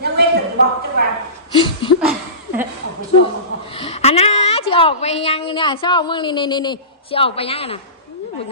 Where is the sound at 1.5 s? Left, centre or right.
Centre.